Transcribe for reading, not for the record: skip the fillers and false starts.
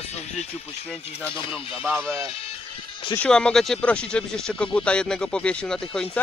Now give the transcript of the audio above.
W życiu poświęcić na dobrą zabawę. Krzysiu, a mogę cię prosić, żebyś jeszcze koguta jednego powiesił na tej choince?